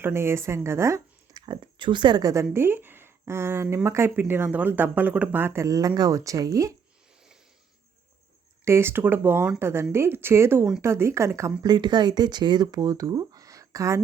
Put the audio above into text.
దాంట్లోనే వేసాం కదా, అది చూసారు కదండి. నిమ్మకాయ పిండినందువల్ల దబ్బలు కూడా బాగా తెల్లంగా వచ్చాయి. టేస్ట్ కూడా బాగుంటుందండి. చేదు ఉంటుంది కానీ కంప్లీట్గా అయితే చేదు పోదు. కానీ.